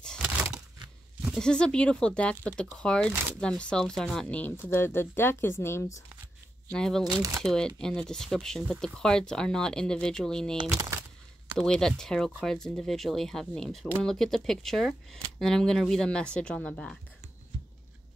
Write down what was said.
This is a beautiful deck, but the cards themselves are not named. The deck is named, and I have a link to it in the description, but the cards are not individually named the way that tarot cards individually have names. But we're going to look at the picture, and then I'm going to read a message on the back.